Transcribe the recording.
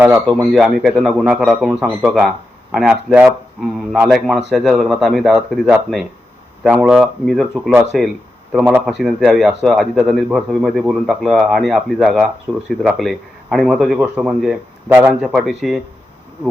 जातो म्हणजे आम्ही काय त्यांना गुन्हा करा म्हणून सांगतो का? आणि असल्या नालायक माणसाच्या लग्नात आम्ही दारात कधी जात नाही. त्यामुळं मी जर चुकलो असेल तर मला फाशी देण्यात यावी, असं अजितदादांनी भरसभेमध्ये बोलून टाकलं आणि आपली जागा सुरक्षित राखली. आणि महत्त्वाची गोष्ट म्हणजे दादांच्या पाठीशी.